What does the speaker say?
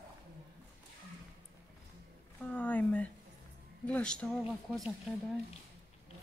Ajme, gle što ova koza predaje.